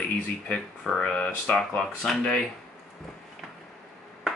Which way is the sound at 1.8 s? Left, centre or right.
Centre.